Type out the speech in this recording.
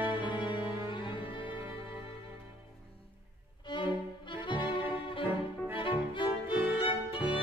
(no speech)